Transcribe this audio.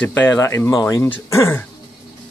To bear that in mind.